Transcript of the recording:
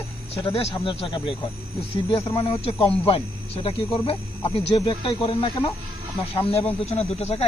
সেটা দিয়ে সামনের চাকা ব্রেক হয়। কিন্তু সিবিএস এর মানে হচ্ছে কম্বাইন। সেটা কি করবে, আপনি যে ব্রেকটাই করেন না কেন আপনার সামনে এবং পেছনে দুটো চাকা।